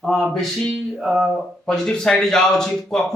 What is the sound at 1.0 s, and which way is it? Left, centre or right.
Speech, centre.